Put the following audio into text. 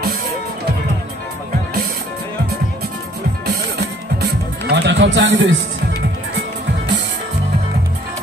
Und da kommt's angedüst.